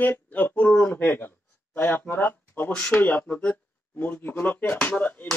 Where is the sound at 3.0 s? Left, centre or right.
Left.